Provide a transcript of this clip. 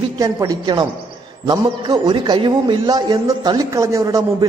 ജീവിക്കാൻ പഠിക്കണം. നമുക്ക് ഒരു കഴിവുമില്ല എന്ന് തള്ളിക്കളഞ്ഞവരുടെ മുമ്പിൽ.